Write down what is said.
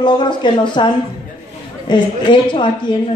Logros que nos han hecho aquí en